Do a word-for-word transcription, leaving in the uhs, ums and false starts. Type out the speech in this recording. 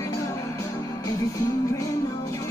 Everything brand new.